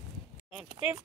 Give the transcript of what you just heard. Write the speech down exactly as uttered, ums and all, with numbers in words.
And fifty.